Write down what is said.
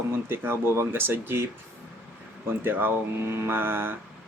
Muntik na bumangga sa jeep. Muntik akong.